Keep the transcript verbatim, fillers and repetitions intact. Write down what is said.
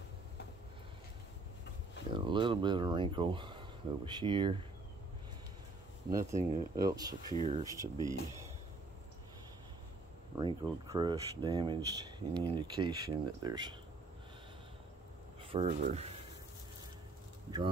Got a little bit of wrinkle over here. Nothing else appears to be wrinkled, crushed, damaged. Any indication that there's further